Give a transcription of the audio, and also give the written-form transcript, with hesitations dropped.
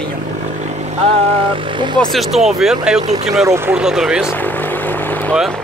Como vocês estão a ver, eu estou aqui no aeroporto outra vez, não é?